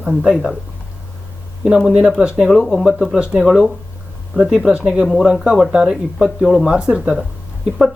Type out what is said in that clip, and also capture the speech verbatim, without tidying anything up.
ಅಂತ ಇದ್ದಾವೆ. ಇನ್ನು ಮುಂದಿನ ಪ್ರಶ್ನೆಗಳು ಒಂಬತ್ತು ಪ್ರಶ್ನೆಗಳು, ಪ್ರತಿ ಪ್ರಶ್ನೆಗೆ ಮೂರಂಕ, ಒಟ್ಟಾರೆ ಇಪ್ಪತ್ತೇಳು ಮಾರ್ಕ್ಸ್ ಇರ್ತದೆ. ಇಪ್ಪತ್ತು.